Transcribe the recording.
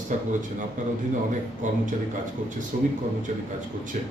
করেছেন, আপনার অধীনে অনেক কর্মচারী কাজ করছে, শ্রমিক কর্মচারী কাজ করছে।